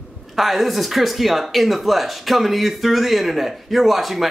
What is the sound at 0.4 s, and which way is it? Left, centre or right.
A man's voice, centre.